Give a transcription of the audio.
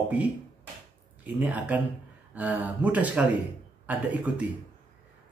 Kopi ini akan mudah sekali Anda ikuti.